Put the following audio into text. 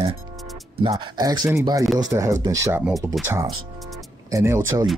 Now, ask anybody else that has been shot multiple times, and they'll tell you.